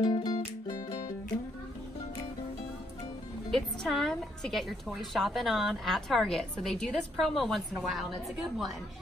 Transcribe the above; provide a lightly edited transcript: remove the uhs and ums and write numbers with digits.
It's time to get your toy shopping on at Target. So they do this promo once in a while, and it's a good one.